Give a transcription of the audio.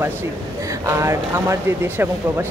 আর আমার যে দেশ এবং প্রবাসী।